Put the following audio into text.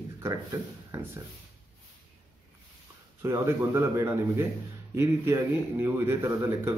Correct answer. So ಯಾವುದೇ ಗೊಂದಲ ಬೇಡ ನಿಮಗೆ. ಈ ರೀತಿಯಾಗಿ ನೀವು ಇದೇ ಥರದ ಲೆಕ್ಕಗಳು.